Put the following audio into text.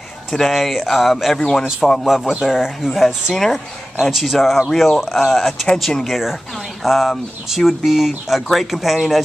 Today, everyone has fallen in love with her who has seen her, and she's a real attention getter. She would be a great companion, as